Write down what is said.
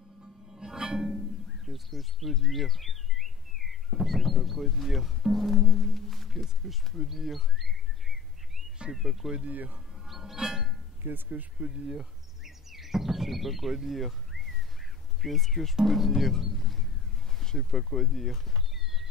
Qu'est-ce que je peux dire? Je sais pas quoi dire. Qu'est-ce que je peux dire? Je sais pas quoi dire. Qu'est-ce que je peux dire? Je sais pas quoi dire. Qu'est-ce que je peux dire? Je sais pas quoi dire.